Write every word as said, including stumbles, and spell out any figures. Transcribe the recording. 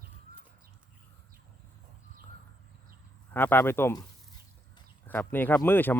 หาปลาไปต้ม นะครับนี่ครับมือฉ